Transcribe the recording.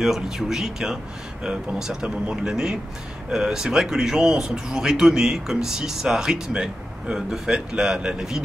Liturgique, hein, pendant certains moments de l'année. C'est vrai que les gens sont toujours étonnés, comme si ça rythmait de fait la vie.